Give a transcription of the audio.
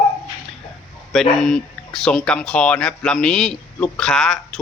เป็นทรงกำคอนะครับลำนี้ลูกค้า